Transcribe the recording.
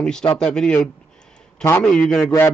Let me stop that video. Tommy, are you going to grab